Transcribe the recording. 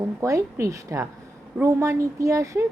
কয়েক পৃষ্ঠা। রোমান ইতিহাসের।